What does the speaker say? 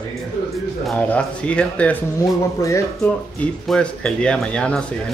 La verdad, sí, gente, es un muy buen proyecto y pues el día de mañana se viene.